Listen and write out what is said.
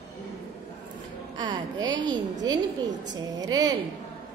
आगे इंजन पीछे रेल।